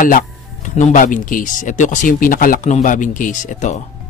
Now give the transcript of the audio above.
Lock ng bobbin case. Ito kasi yung pinaka-lock ng bobbin case. Ito.